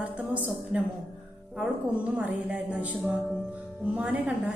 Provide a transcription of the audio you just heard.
യഥാർത്ഥമോ സ്വപ്നമോ അവൾക്കൊന്നും അറിയില്ലായിരുന്നു ഐഷുമ്മാക്കും. ഉമ്മാനെ കണ്ടാൽ.